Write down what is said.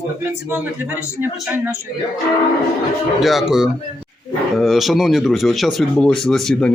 Ми працювали для вирішення питань нашої громади. Дякую. Шановні друзі, от зараз відбулося засідання.